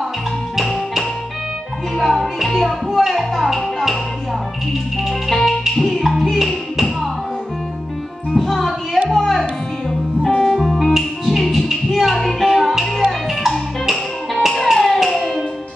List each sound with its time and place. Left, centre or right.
2.0 s music: centre
5.3 s music: centre
8.4 s music: centre
10.7 s music: centre